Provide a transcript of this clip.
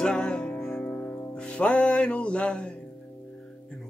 Line, the final line. And